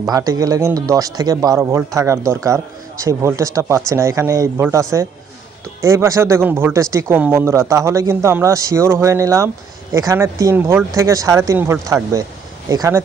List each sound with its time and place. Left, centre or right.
0.1 s speech: centre